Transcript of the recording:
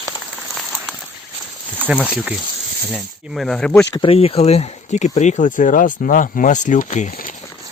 Це маслюки. Гляньте. І ми на грибочки приїхали, тільки приїхали цей раз на маслюки.